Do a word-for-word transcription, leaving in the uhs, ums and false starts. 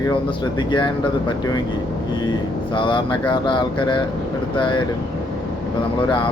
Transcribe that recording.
ഒന്ന് ശ്രദ്ധിക്കേണ്ടത് പറ്റുമെങ്കിൽ ഈ സാധാരണക്കാരുടെ ആൾക്കാരെ അടുത്തായാലും ഇപ്പം നമ്മളൊരു.